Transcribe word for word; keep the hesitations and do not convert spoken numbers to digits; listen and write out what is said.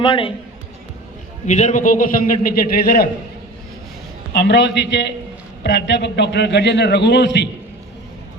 प्रमाणे विदर्भ खो खो संघटनेचे ट्रेझरर, अमरावतीचे प्राध्यापक डॉक्टर गजेंद्र रघुवंशी.